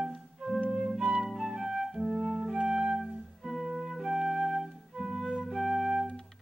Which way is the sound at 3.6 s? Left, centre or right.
Centre.